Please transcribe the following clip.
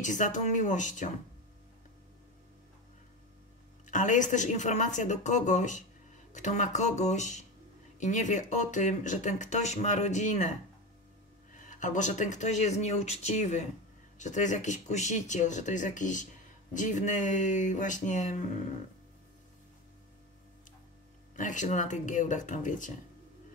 Za tą miłością. Ale jest też informacja do kogoś, kto ma kogoś i nie wie o tym, że ten ktoś ma rodzinę. Albo że ten ktoś jest nieuczciwy, że to jest jakiś kusiciel, że to jest jakiś dziwny właśnie, no jak się to na tych giełdach tam wiecie.